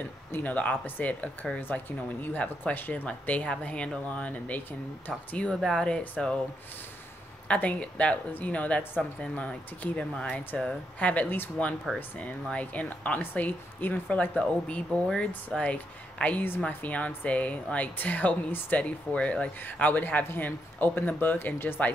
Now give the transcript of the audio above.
You know, the opposite occurs, like, you know, when you have a question, like they have a handle on and they can talk to you about it. So I think that was, you know, that's something like to keep in mind, to have at least one person. Like, and honestly, even for like the OB boards, like I use my fiance like to help me study for it. Like I would have him open the book and just like